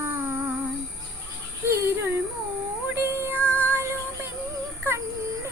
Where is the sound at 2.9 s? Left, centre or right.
Right.